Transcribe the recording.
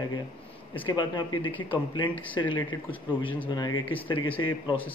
गया। इसके बाद में आप ये देखिए, कंप्लेंट से रिलेटेड कुछ प्रोविजंस बनाए गए, किस तरीके से प्रोसेस।